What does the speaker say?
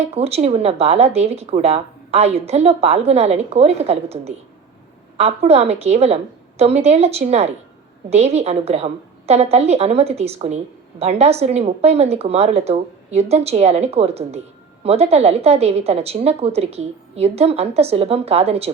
కూర్చుని ఉన్న బాలాదేవికి కూడా ఆ యుద్ధంలో పాల్గొనాలని కోరిక కలుగుతుంది. అప్పుడు ఆమె కేవలం 9 ఏళ్ల చిన్నారి. దేవి అనుగ్రహం, తన తల్లి అనుమతి తీసుకుని భండాసురుని 30 మంది కుమారులతో యుద్ధం చేయాలని కోరుతుంది. మొదట లలితాదేవి తన చిన్న కూతురికి యుద్ధం అంత సులభం కాదని.